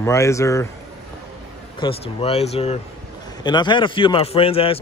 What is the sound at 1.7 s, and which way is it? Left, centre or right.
A man's voice, centre.